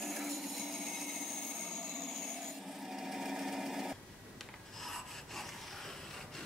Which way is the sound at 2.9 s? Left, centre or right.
Centre.